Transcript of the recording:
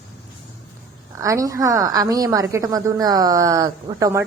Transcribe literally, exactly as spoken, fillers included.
आणि हा, आम्ही मार्केटमधून टोमॅटो.